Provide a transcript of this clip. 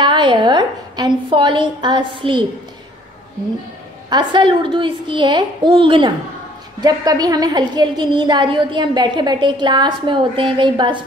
Tired and falling asleep. असल उर्दू इसकी है ऊँघना। जब कभी हमें हल्की हल्की नींद आ रही होती है, हम बैठे बैठे क्लास में होते हैं, कहीं बस।